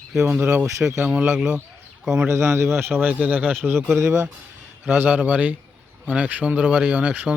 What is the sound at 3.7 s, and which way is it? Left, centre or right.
Speech, right.